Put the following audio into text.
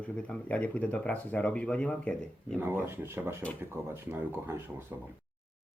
Żeby tam, ja nie pójdę do pracy zarobić, bo nie mam kiedy. Nie mam kiedy. No właśnie, trzeba się opiekować najukochańszą osobą.